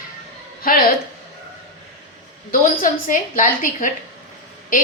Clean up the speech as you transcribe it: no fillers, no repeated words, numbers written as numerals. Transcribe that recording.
हळद, 2 चमचे लाल तिखट.